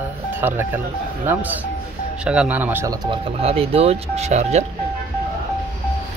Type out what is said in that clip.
تحرك اللمس، شغال معنا ما شاء الله تبارك الله. هذه دوج شارجر.